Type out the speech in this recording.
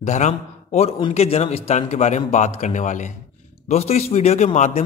धर्म और उनके जन्म स्थान के बारे में बात करने वाले हैं। दोस्तों, इस वीडियो के माध्यम